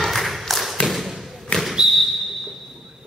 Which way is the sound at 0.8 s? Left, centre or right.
Centre.